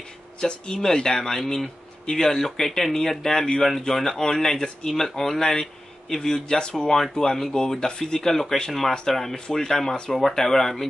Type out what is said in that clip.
Just email them. I mean, if you are located near them, you want to join online, just email online. If you just want to, I mean, go with the physical location master, I mean full-time master or whatever, I mean,